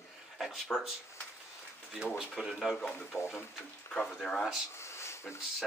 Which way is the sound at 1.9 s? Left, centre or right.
Centre.